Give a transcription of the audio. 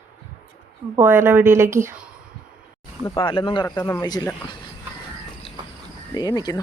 പോയാലോ വീഡിയോയിലേക്ക്. ഒന്ന് പാലൊന്നും കറക്കാൻ സമ്മതിച്ചില്ല. ദേ നിൽക്കുന്നു.